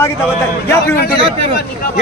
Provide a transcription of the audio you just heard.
या फिरून तुम्ही.